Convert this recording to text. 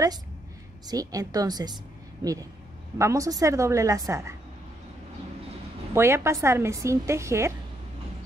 3, ¿sí? Entonces, miren, vamos a hacer doble lazada. Voy a pasarme sin tejer.